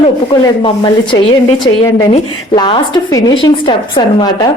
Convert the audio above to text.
ఒప్పుకోలేదు మమ్మల్ని, చెయ్యండి చెయ్యండి అని. Last finishing steps అనమాట.